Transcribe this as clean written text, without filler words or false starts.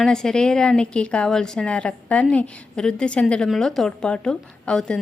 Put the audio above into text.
మన శరీరానికి కావలసిన రక్తాన్ని వృద్ధి చెందడంలో తోడ్పాటు అవుతుంది.